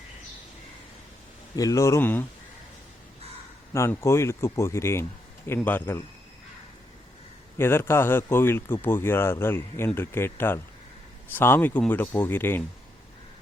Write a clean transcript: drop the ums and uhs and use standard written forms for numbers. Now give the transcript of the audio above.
எல்லோரும் நான் கோயிலுக்கு போகிறேன் என்பார்கள். எதற்காக கோவிலுக்கு போகிறார்கள் என்று கேட்டால், சாமி கும்பிடப் போகிறேன்.